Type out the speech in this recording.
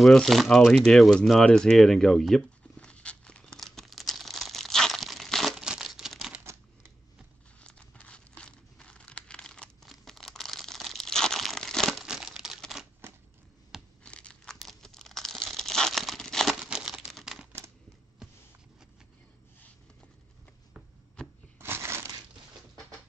Wilson, all he did was nod his head and go, yep.